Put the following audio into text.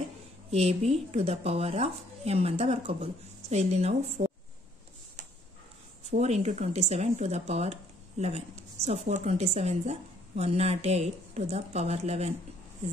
AB to the power of m ಅಂತ ಬರ್ಕೋಬೋದು. So ಇಲ್ಲಿ ನಾವು 4 into 27 to the power 11. So 4 27 108 to the power 11.